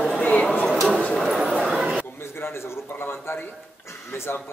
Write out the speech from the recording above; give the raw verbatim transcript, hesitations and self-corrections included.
Com més gran és el grup parlamentari, més ampla.